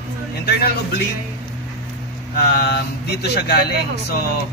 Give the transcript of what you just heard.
Internal oblique, dito siya galing. So,